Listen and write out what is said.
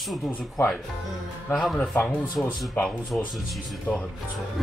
速度是快的，那他们的防护措施、保护措施其实都很不错。